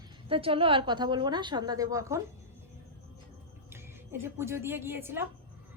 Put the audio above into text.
তো চলো আর কথা বলবো না, সন্ধ্যা দেবো এখন। এই যে পুজো দিয়ে গিয়েছিলাম।